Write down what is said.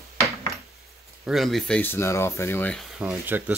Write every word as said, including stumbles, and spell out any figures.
We're gonna be facing that off anyway. I'll check this.